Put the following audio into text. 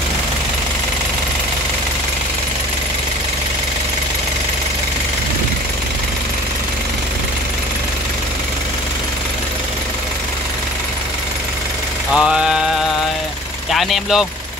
Chào anh em luôn.